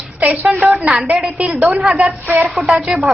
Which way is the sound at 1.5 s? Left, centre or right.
Right.